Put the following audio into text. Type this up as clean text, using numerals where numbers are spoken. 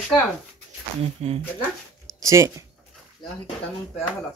Pescado, ¿verdad? Sí. Le vamos a ir quitando un pedazo a la